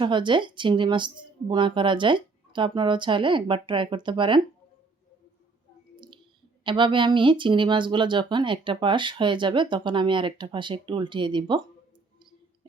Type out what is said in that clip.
সহজে চিংড়ি মাছ বোনা করা যায়। তো আপনারাও চাইলে একবার ট্রাই করতে পারেন। এভাবে আমি চিংড়ি মাছগুলো যখন একটা পাশ হয়ে যাবে তখন আমি আরেকটা পাশে একটু উল্টিয়ে দিব।